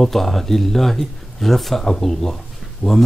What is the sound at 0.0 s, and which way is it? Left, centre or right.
Speech, centre.